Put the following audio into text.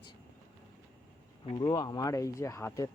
পুরো আমার এই যে হাতের।